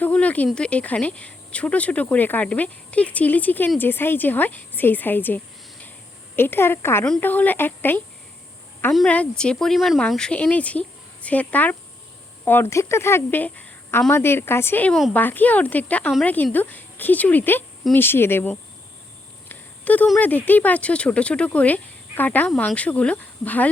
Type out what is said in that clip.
মাংসগুলো কিন্তু এখানে ছোট ছোট করে কাটবে, ঠিক চিলি চিকেন যে সাইজে হয় সেই সাইজে। এটার কারণটা হলো একটাই, আমরা যে পরিমাণ মাংস এনেছি সে তার অর্ধেকটা থাকবে আমাদের কাছে এবং বাকি অর্ধেকটা আমরা কিন্তু খিচুড়িতে মিশিয়ে দেব। তো তোমরা দেখতেই পাচ্ছ ছোট ছোট করে কাটা মাংসগুলো ভালো।